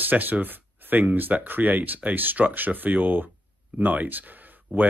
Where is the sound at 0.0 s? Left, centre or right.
Right.